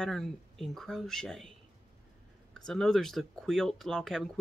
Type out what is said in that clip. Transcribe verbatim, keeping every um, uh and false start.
Pattern in crochet. Because I know there's the quilt, log cabin quilt.